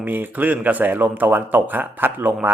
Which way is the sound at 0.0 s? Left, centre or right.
Right.